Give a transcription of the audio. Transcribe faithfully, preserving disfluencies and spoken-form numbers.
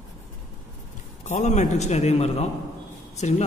காலம் மேட்ரிக்ஸில் அதே மாதிரி தான், சரிங்களா?